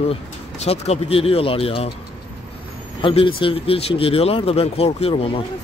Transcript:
Çat kapı geliyorlar ya. Hani beni sevdikleri için geliyorlar da ben korkuyorum ama.